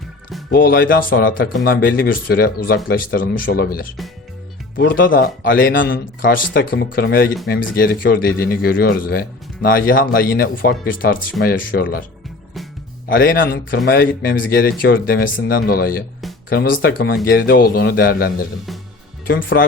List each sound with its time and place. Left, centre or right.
0.5 s speech: left
13.3 s speech: left